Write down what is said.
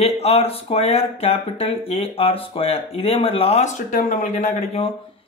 AR square capital AR square. இதே மாதிரி last term நம்மளுக்கு என்ன கிடைக்கும்?